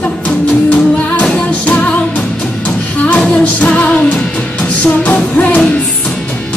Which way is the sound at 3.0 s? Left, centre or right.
Left.